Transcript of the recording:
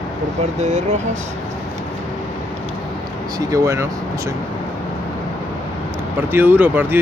Por parte de Rojas. Así que bueno, no sé. Partido duro, partido.